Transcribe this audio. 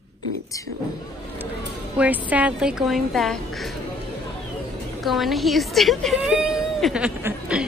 Me too. We're sadly going back. Going to Houston.